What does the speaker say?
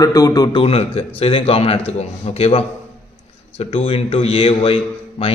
2 2 2ன்னு இருக்குது. ஸோ இதையும் காமனாக எடுத்துக்கோங்க, ஓகேவா? So 2 into ay.